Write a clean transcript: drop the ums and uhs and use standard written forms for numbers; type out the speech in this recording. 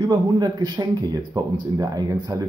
Über 100 Geschenke jetzt bei uns in der Eingangshalle.